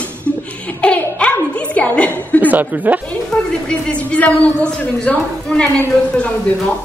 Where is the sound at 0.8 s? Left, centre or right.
Centre.